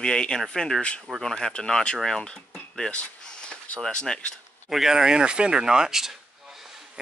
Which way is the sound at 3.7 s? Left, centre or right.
Centre.